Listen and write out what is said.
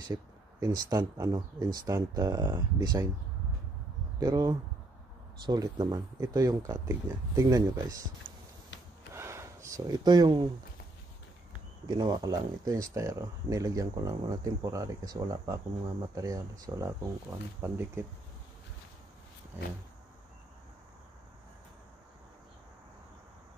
Instant design. Pero sulit naman. Ito yung katig niya. Tingnan nyo guys. So ito yung ginawa ko lang. Ito yung styro. Nilagyan ko lang muna temporary kasi wala pa akong mga materials. Wala akong pandikit. Ayan.